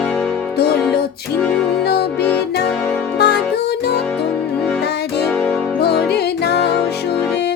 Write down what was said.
তোলো ছিন্ন বীণা, বাঁধো নতুন তারে, ভরে নাও সুরে।